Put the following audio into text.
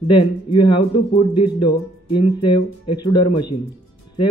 Then you have to put this dough in Sev extruder machine. Sev.